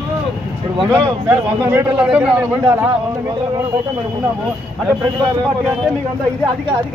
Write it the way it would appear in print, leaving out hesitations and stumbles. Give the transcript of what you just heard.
ఇప్పుడు 100 మీటర్ల అంటే మేము ఉండాలా? 100 మీటర్ల బయట మేము ఉన్నాము అంటే ప్రతిపక్ష పార్టీ అంటే మీకు అంతా ఇదే.